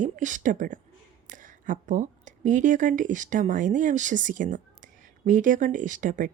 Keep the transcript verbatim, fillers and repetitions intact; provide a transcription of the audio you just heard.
ഇഷ്ടപ്പെടും. അപ്പോൾ വീഡിയോ കണ്ട് ഇഷ്ടമായെന്ന് ഞാൻ വിശ്വസിക്കുന്നു. വീഡിയോ കണ്ട് ഇഷ്ടപ്പെട്ട.